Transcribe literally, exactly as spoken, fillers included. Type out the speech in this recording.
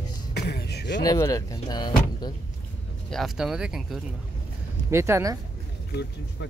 Shunday bo'lar ekan. Avtomat ekan, ko'rinma. Metan a? To'rtinchi.